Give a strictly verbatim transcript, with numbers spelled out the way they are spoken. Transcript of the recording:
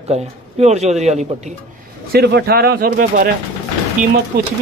करें, प्योर चौधरी वाली पट्टी, सिर्फ अठारह सौ रुपये पर है, कीमत कुछ भी।